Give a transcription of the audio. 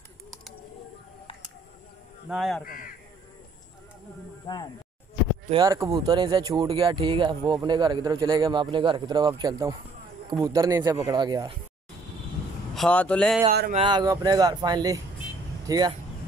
ना यार। तो यार कबूतर इनसे छूट गया, ठीक है, वो अपने घर की तरफ चले गए, मैं अपने घर की तरफ अब चलता हूँ। कबूतर नहीं इनसे पकड़ा गया। हाँ तो ले यार मैं आ गया अपने घर फाइनली, ठीक है।